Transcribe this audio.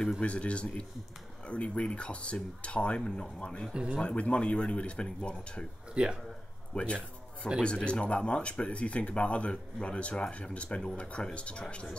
With Wizard, isn't it? Only really costs him time and not money. Like with money, you're only really spending 1 or 2. Yeah. Which for a wizard is not that much, but if you think about other runners who are actually having to spend all their credits to trash those.